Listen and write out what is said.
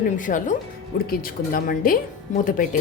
నిమిషాలు ఉడికించుకుందామండి. మూత పెట్టి.